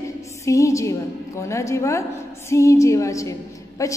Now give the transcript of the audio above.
સિંહ જેવા. કોના જેવા? સિંહ જેવા છે. પછી.